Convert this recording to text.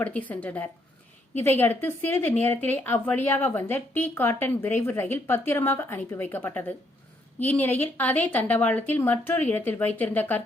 சென்றனர். இதையடுத்து சிறிது நேரத்திலே அவ்வழியாக வந்த டி காட்டன் விரைவு ரயில் பத்திரமாக அனுப்பி வைக்கப்பட்டது. இந்நிலையில் அதே தண்டவாளத்தில் மற்றொரு இடத்தில் வைத்திருந்த.